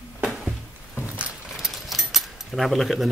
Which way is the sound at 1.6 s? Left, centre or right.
Centre.